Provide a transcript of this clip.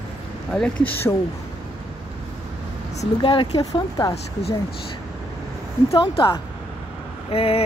Olha que show. Esse lugar aqui é fantástico, gente. Então tá.